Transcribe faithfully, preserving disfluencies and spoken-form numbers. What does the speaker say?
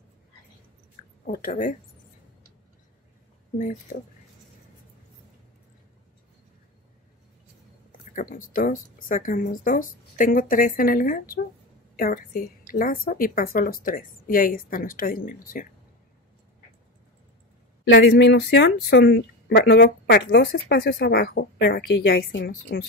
Otra vez, meto, sacamos dos, sacamos dos, tengo tres en el gancho y ahora sí lazo y paso los tres y ahí está nuestra disminución. La disminución son, nos va a ocupar dos espacios abajo, pero aquí ya hicimos un